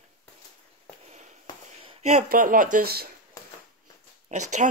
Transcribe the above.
Yeah, but like there's tons.